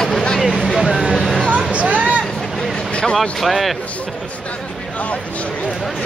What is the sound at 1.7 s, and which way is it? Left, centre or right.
Vehicle, right.